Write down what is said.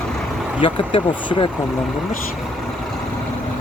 Yakıt deposu şuraya konumlandırmış.